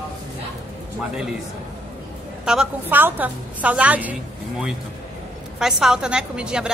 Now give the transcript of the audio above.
Uma delícia. Tava com falta? Saudade? Sim, muito. Faz falta, né? Comidinha brasileira.